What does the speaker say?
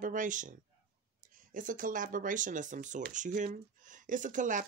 Collaboration. It's a collaboration of some sorts. You hear me? It's a collaboration.